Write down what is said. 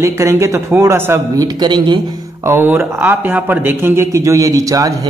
Click करेंगे तो थोड़ा सा वेट करेंगे और आप यहाँ पर देखेंगे कि जो ये रिचार्ज है।